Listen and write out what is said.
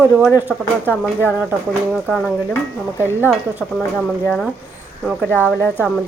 ഒരുപോലെ ഇഷ്ടപ്പെടുന്ന ചമ്മന്തിയാണ് കേട്ടോ. കുഞ്ഞുങ്ങൾക്കാണെങ്കിലും നമുക്കെല്ലാവർക്കും ഇഷ്ടപ്പെടുന്ന ചമ്മന്തിയാണ്. നമുക്ക് രാവിലെ ചമ്മന്തി.